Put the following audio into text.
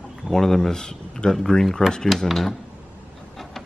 One of them has got green crusties in it.